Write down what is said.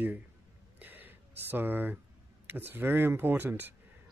So it's very important.